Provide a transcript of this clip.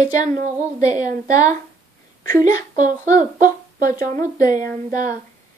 Gecə noğul deyəndə, külək qalxıb qopbacanı döyəndə.